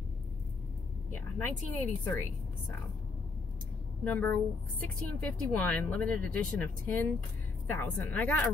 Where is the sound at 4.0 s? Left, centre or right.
Centre.